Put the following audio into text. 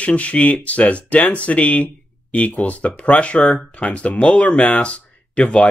Sheet says density equals the pressure times the molar mass divided.